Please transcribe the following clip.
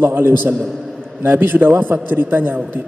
Alaihi Wasallam. Nabi sudah wafat ceritanya waktu itu.